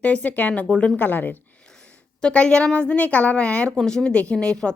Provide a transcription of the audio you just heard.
হয়েছে কেন গোল্ডেন কালারের। তো কাইলারা মাছ দিনে এই কালার আর কোনো সময় দেখি না এই।